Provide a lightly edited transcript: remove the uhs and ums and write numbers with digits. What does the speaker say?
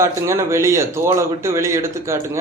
காட்டுங்கன்னு வெளியே தோலை விட்டு வெளியே எடுத்து காட்டுங்க.